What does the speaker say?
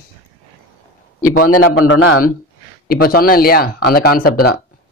இப்போ வந்து என்ன பண்ணுறோன்னா, இப்போ சொன்னேன் இல்லையா, அந்த கான்செப்ட் தான்.